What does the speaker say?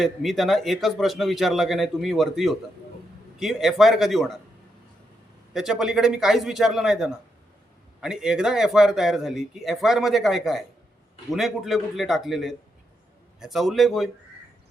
मी त्यांना एकच प्रश्न विचारला की नाही तुम्ही वरती होता की FIR कधी होणार, त्याच्या पलीकडे मी काहीच विचारलं नाही त्यांना. आणि एकदा FIR तयार झाली की FIRमध्ये काय काय आहे, गुन्हे कुठले कुठले टाकलेले आहेत ह्याचा उल्लेख होईल.